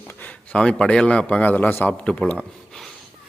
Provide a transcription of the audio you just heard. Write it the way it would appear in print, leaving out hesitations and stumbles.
சாமி படையெல்லாம் வைப்பாங்க, அதெல்லாம் சாப்பிட்டு போகலாம்.